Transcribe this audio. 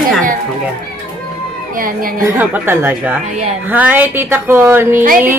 Ganyan. Okay. Yan. Ano pa talaga? Ayan. Hi, Tita Connie. Hi, Tita.